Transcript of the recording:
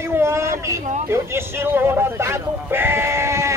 Um homem, eu disse loura, tá no pé.